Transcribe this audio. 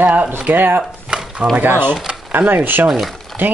Out, just get out. Oh my gosh. I'm not even showing it. Dang.